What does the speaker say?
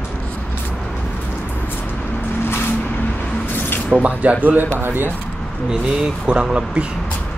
Rumah jadul ya Pak Hadi ya. Ini kurang lebih